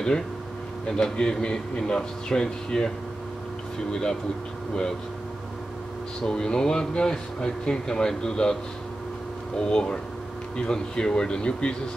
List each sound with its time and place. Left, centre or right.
0.8 s speech: centre
3.9 s speech: centre
6.2 s speech: centre
9.6 s speech: centre